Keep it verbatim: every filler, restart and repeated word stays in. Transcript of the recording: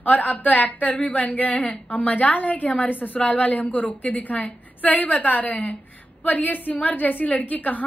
और अब तो एक्टर भी बन गए हैं। और मजाल है कि हमारे ससुराल वाले हमको रोक के दिखाएं। सही बता रहे हैं। पर ये सिमर जैसी लड़की कहाँ।